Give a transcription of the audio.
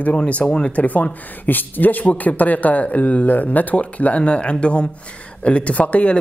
يقدرون يسوون التليفون يشبك بطريقة ال network، لأن عندهم الاتفاقية.